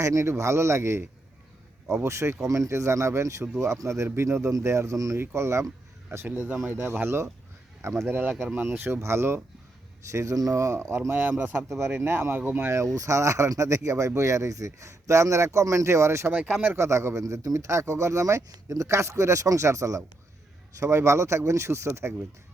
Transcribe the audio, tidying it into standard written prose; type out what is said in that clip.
কাহিনীটি ভালো লাগে অবশ্যই কমেন্টে জানাবেন। শুধু আপনাদের বিনোদন দেওয়ার জন্যই করলাম। আসলে জামাইটা ভালো, আমাদের এলাকার মানুষও ভালো, সেই জন্য ওর মায়া আমরা ছাড়তে পারি না, আমাগো মায়া ও ছাড়া আর না দেখে ভাই বইয়া রয়েছে। তো আপনারা কমেন্টে ওরে সবাই কামের কথা কবেন যে তুমি থাকো ঘর জামাই, কিন্তু কাজ করে সংসার চালাও। সবাই ভালো থাকবেন, সুস্থ থাকবেন।